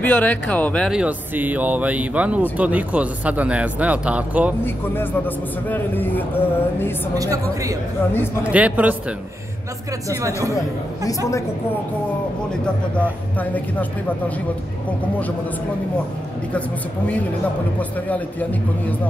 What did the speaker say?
Bio rekao, verio si Ivanu, to niko za sada ne zna, je li tako? Niko ne zna da smo se verili, nisamo Viš kako krijem. Nismo Gde je prsten? Na skraćivanju. Nismo neko ko voli tako da taj neki naš privatan život koliko možemo da sklonimo i kad smo se pomirili napolju posle realitija, niko nije znao.